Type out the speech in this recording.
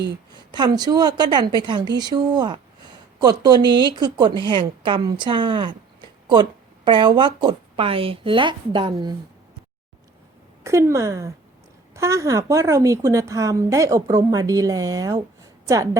ทำชั่วก็ดันไปทางที่ชั่ว กฎตัวนี้คือกฎแห่งกรรมชาติ กฎแปลว่ากดไปและดัน ขึ้นมา ถ้าหากว่าเรามีคุณธรรมได้อบรมมาดีแล้ว จะ